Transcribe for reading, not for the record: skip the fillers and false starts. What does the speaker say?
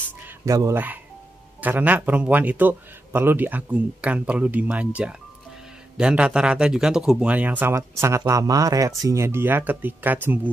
Nggak boleh. Karena perempuan itu perlu diagungkan, perlu dimanja. Dan rata-rata juga untuk hubungan yang sangat, sangat lama, reaksinya dia ketika cemburu.